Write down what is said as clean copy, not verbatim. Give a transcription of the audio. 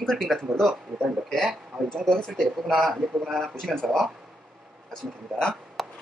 핑클핀 같은 걸로 일단 이렇게 이 정도 했을 때 예쁘구나 안 예쁘구나 보시면서 가시면 됩니다.